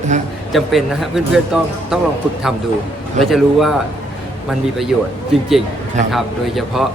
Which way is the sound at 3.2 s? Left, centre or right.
Centre.